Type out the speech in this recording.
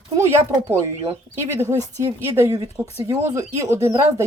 Тому я пропоюю і від глистів, і даю від коксидіозу, і один раз даю.